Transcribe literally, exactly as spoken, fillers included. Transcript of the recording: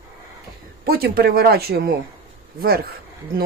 Потім переворачуємо вверх дном.